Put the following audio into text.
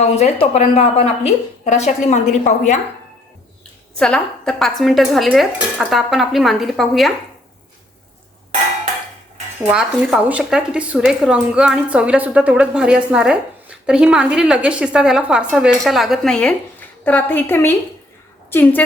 होऊन जाईल तोपर्यंत आपण आपली रशातली मांदेली पाहूया. चला तर 5 मिनटं झालेले आहेत, आता आपण आपली मांदेली पाहूया. वा, तुम्ही पाहू शकता किती सुरेख रंग आणि चवीला सुद्धा तेवढंच भारी असणार आहे. तर ही मांदेली लगेच शिजतात, याला फारसा वेळ तर लागत नाहीये. तर आता इथे मी चिंचे